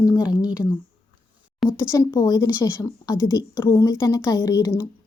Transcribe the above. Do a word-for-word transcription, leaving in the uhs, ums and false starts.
നിന്നും ഇറങ്ങിയിരുന്നു. മുത്തച്ഛൻ പോയതിനു ശേഷം അതിഥി റൂമിൽ തന്നെ കയറിയിരുന്നു.